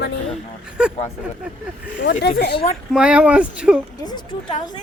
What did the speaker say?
Money. 5000। What does it? What? Maya wants to. This is 2000.